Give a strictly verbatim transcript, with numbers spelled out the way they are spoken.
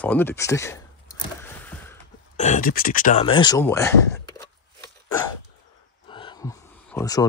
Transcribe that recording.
Find the dipstick. Uh, dipstick's down there somewhere. By the side.